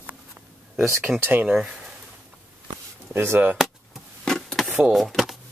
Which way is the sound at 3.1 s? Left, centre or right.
Right.